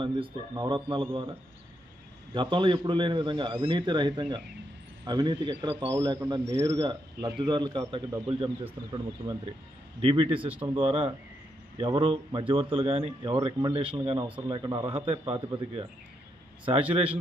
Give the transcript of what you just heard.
అందిస్తూ నవరత్నాల ద్వారా గతంలో ఎప్పుడూ లేని విధంగా అవినీతి రహితంగా, అవినీతికి ఎక్కడ తావు లేకుండా నేరుగా లబ్ధిదారుల ఖాతాకి డబ్బులు జమ చేస్తున్నటువంటి ముఖ్యమంత్రి. డీబీటీ సిస్టమ్ ద్వారా ఎవరు మధ్యవర్తులు కానీ ఎవరు రికమెండేషన్లు కానీ అవసరం లేకుండా అర్హతే ప్రాతిపదికగా శాచురేషన్.